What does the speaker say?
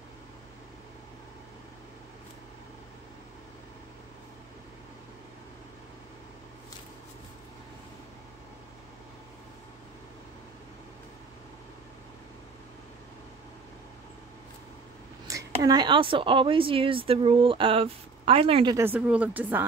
And I also always use the rule of, I learned it as the rule of design.